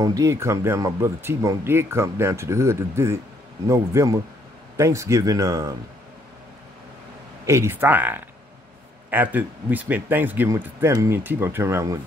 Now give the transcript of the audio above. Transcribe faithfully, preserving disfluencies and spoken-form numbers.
Did come down, my brother T-Bone did come down to the hood to visit November Thanksgiving um eighty-five. After we spent Thanksgiving with the family, me and T-Bone turned around and went